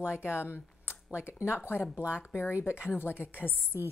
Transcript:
Like not quite a blackberry, but kind of like a cassis.